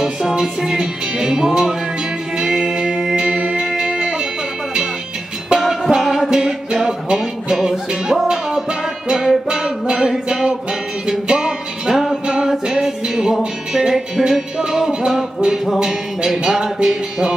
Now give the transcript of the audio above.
數次，仍會願意。不怕跌入紅渠漩渦，不懼不累，就憑團火，哪怕這是禍，滴血都不會痛，未怕跌倒。